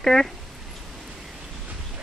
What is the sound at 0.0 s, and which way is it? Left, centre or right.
Speech, centre.